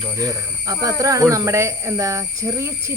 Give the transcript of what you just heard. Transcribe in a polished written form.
അപ്പൊ അത്രയാണ് നമ്മുടെ എന്താ ചെറിയ.